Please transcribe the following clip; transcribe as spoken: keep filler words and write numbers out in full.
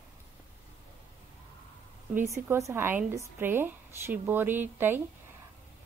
Viscose hand spray shibori tie.